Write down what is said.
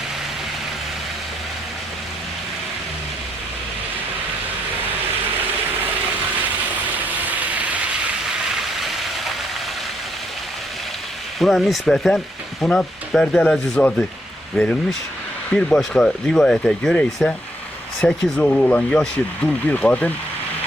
Buna nispeten buna Berdelaciz adı verilmiş. Bir başka rivayete göre ise 8 oğlu olan yaşlı dul bir kadın.